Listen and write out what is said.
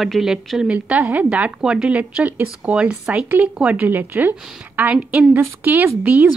Quadrilateral मिलता है, that quadrilateral is called cyclic quadrilateral, and in this case these